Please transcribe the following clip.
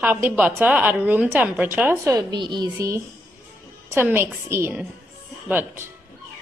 Have the butter at room temperature so it'll be easy to mix in. But